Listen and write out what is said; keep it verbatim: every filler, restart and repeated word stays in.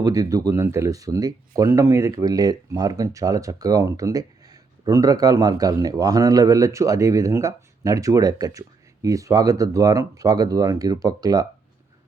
రూపుదిద్దుకుందని తెలుస్తుంది. కొండ మీదకి వెళ్ళే మార్గం చాలా చక్కగా ఉంటుంది. రెండు రకాల మార్గాలు ఉన్నాయి. వాహనంలో వెళ్ళొచ్చు, అదేవిధంగా నడిచి కూడా ఎక్కచ్చు. ఈ స్వాగత ద్వారం, స్వాగత ద్వారానికి ఇరుపక్కల.